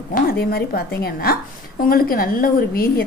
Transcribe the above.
அதே மாதிரி பார்த்தீங்கன்னா உங்களுக்கு நல்ல ஒரு வீரிய.